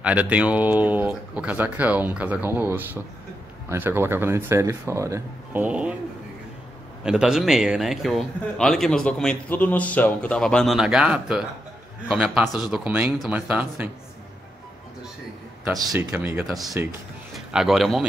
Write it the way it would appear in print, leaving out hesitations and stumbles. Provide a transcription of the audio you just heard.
Ainda tem o casacão luxo. A gente vai colocar quando a gente sair ali fora. Oh. Ainda tá de meia, né? Que eu... Olha aqui meus documentos tudo no chão, que eu tava banana gata com a minha pasta de documento, mas tá assim. Tá chique. Tá chique, amiga, tá chique. Agora é o momento.